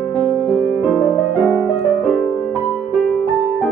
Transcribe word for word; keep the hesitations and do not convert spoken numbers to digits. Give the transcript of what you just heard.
(no speech)